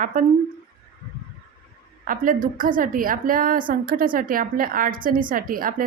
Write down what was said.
आपण आपल्या दुःखासाठी, आपल्या संकटासाठी, आपल्या अडचणीसाठी, आपल्या.